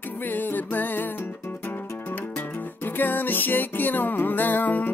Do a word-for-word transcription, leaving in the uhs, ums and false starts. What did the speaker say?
Really bad. You kinda shake it on down.